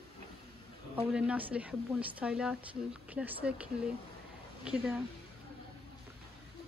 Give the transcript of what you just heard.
أو للناس اللي يحبون الستايلات الكلاسيك اللي كذا.